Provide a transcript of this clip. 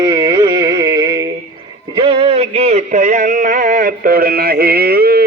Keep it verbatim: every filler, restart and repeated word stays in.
जय गीत यांना तोड नाही.